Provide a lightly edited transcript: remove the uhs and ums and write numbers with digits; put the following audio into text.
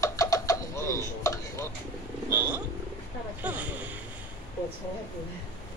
这个时候入手。爸爸去哪里了？我从来不问。